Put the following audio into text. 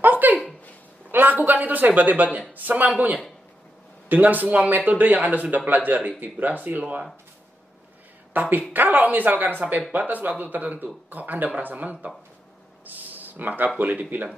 Oke, lakukan itu sehebat-hebatnya, semampunya. Dengan semua metode yang Anda sudah pelajari, vibrasi, loa. Tapi kalau misalkan sampai batas waktu tertentu, kok Anda merasa mentok, maka boleh dibilang